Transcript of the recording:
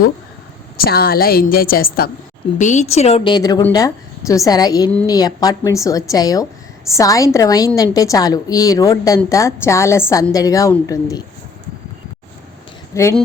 చాలా ఎంజాయ్ చేస్తాం. Beach road ఎదురుగుండా చూసారా ఎన్ని అపార్ట్మెంట్స్ వచ్చాయో. సాయంత్రం అయిందంటే చాలు ఈ రోడ్డంతా చాలా సందడిగా ఉంటుంది. రెండు.